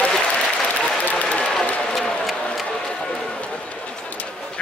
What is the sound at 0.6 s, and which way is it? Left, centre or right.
Applause, left.